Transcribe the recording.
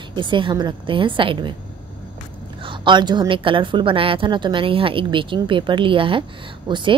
इसे हम रखते हैं साइड में। और जो हमने कलरफुल बनाया था ना, तो मैंने यहाँ एक बेकिंग पेपर लिया है, उसे।